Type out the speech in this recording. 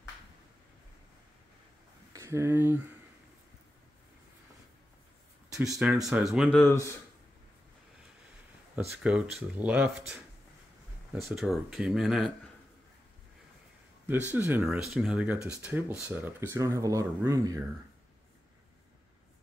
Okay. Two standard size windows. Let's go to the left. That's the door we came in at. This is interesting how they got this table set up because they don't have a lot of room here.